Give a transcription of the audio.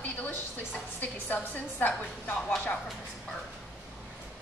The deliciously sticky substance that would not wash out from his fur.